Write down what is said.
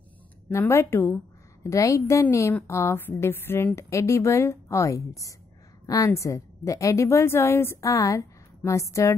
Number 2. Write the name of different edible oils. Answer. The edible oils are mustard